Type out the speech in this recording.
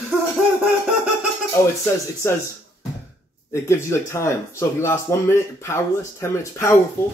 Oh, it says, it gives you like time. So if you last 1 minute, you're powerless. 10 minutes, powerful.